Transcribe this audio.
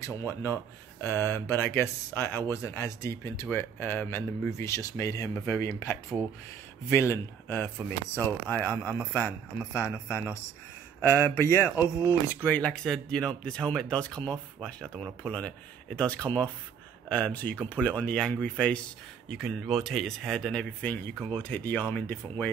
And whatnot, but I guess I wasn't as deep into it, and the movie's just made him a very impactful villain for me. So I'm a fan. I'm a fan of Thanos. But yeah, overall it's great. Like I said, you know, this helmet does come off. Well, actually, I don't want to pull on it. It does come off. So you can pull it on the angry face. You can rotate his head and everything. You can rotate the arm in different ways.